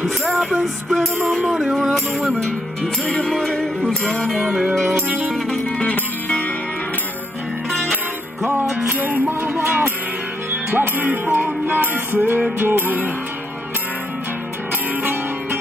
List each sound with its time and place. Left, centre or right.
0.0 s music: centre
5.8 s music: left
9.0 s music: right
9.4 s music: right
10.7 s music: right